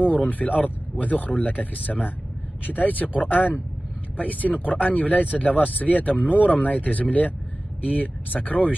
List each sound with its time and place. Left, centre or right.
0.0 s speech: left